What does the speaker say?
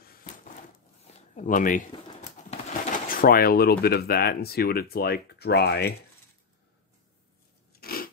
Let me try a little bit of that and see what it's like dry.